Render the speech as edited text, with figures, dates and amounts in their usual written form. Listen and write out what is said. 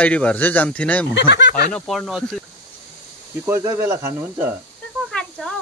ID भएर चाहिँ जान्थिनँ है म। होइन, पढ्नु अझै। कि कोही कोही बेला खानुहुन्छ? को खान्छ?